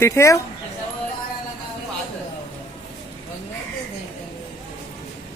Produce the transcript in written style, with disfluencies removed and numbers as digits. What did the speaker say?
ते ठेव.